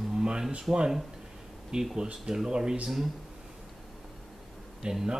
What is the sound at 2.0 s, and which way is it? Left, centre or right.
Speech, centre.